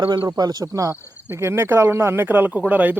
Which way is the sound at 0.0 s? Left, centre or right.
Right.